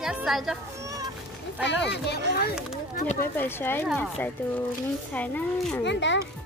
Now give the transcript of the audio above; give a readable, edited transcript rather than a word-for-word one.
Giờ bé bài sai nhá, sai tụ mình sai nè.